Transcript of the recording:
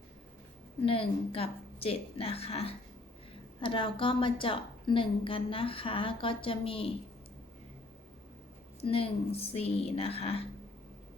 1 กับ 7 นะคะ เราก็มาเจาะ 1 กันนะคะ ก็จะมี 1 4 นะคะ